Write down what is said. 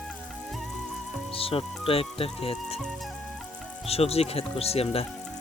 ছোট্ট একটা ক্ষেত, সবজি ক্ষেত করছি আমরা।